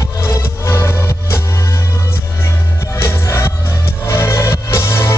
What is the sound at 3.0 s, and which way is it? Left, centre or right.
Music, left.